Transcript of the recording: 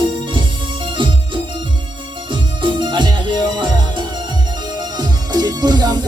અને આજે અમારા સિદ્ધપુર ગામ.